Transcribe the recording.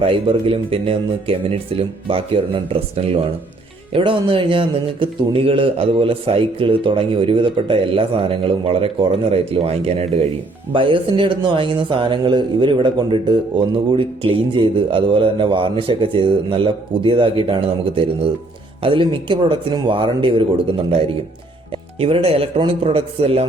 ഫ്രൈബർഗിലും പിന്നെ ഒന്ന് കെമിനിറ്റ്സിലും ബാക്കി ഒരെണ്ണം ഡ്രസ്ഡനിലുമാണ്. ഇവിടെ വന്നു കഴിഞ്ഞാൽ നിങ്ങൾക്ക് തുണികൾ, അതുപോലെ സൈക്കിള് തുടങ്ങി ഒരുവിധപ്പെട്ട എല്ലാ സാധനങ്ങളും വളരെ കുറഞ്ഞ റേറ്റിൽ വാങ്ങിക്കാനായിട്ട് കഴിയും. ബയേഴ്സിന്റെ അടുത്ത് നിന്ന് വാങ്ങിക്കുന്ന സാധനങ്ങൾ ഇവരിവിടെ കൊണ്ടിട്ട് ഒന്നുകൂടി ക്ലീൻ ചെയ്ത് അതുപോലെ തന്നെ വാർണിഷൊക്കെ ചെയ്ത് നല്ല പുതിയതാക്കിയിട്ടാണ് നമുക്ക് തരുന്നത്. അതിൽ മിക്ക പ്രൊഡക്ട്സിനും വാറണ്ടി ഇവർ കൊടുക്കുന്നുണ്ടായിരിക്കും. ഇവരുടെ ഇലക്ട്രോണിക് പ്രൊഡക്ട്സ് എല്ലാം.